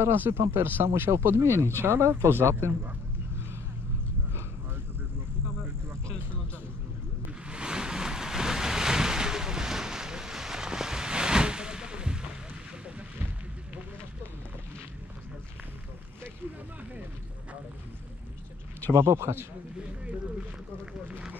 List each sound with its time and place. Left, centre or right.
0.0 s speech: right
1.2 s speech: right
7.4 s waves: centre
18.9 s speech: right